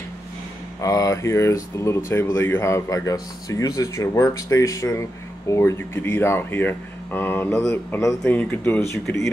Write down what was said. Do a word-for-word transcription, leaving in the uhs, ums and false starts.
Uh, here's the little table that you have, I guess, to use as your workstation, or you could eat out here. Uh, another, another thing you could do is you could eat.